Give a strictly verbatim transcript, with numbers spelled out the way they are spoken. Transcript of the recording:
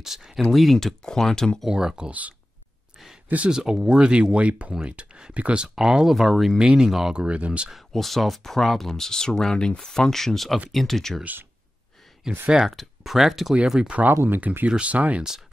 And leading to quantum oracles. This is a worthy waypoint because all of our remaining algorithms will solve problems surrounding functions of integers. In fact, practically every problem in computer science,